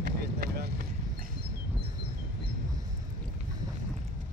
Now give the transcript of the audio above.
740.